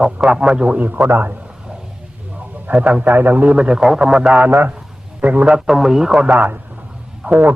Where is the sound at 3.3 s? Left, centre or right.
Right.